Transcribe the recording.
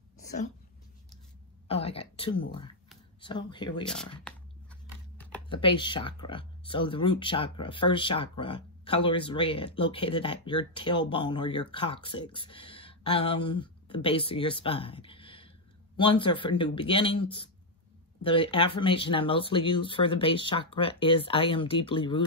So, oh, I got two more. So here we are. The base chakra. So the root chakra, first chakra, color is red, located at your tailbone or your coccyx, the base of your spine. Ones are for new beginnings. The affirmation I mostly use for the base chakra is I am deeply rooted.